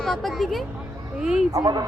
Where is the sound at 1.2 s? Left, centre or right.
Centre.